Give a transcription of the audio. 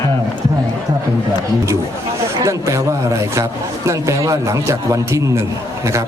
ถ้าเป็นแบบนี้ อยู่ นั่นแปลว่าอะไรครับ นั่นแปลว่าหลังจากวันที่1นะครับ